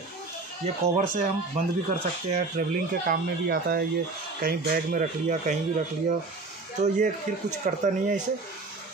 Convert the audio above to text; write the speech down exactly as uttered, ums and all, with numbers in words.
ये कवर से हम बंद भी कर सकते हैं, ट्रेवलिंग के काम में भी आता है ये, कहीं बैग में रख लिया, कहीं भी रख लिया तो ये फिर कुछ करता नहीं है इसे।